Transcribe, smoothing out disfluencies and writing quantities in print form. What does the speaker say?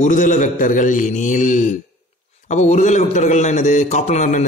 ஒருதள வெக்டர்கள் எனில், அப்போ ஒருதள வெக்டர்கள்னா என்னது? காப்ளானர்னா?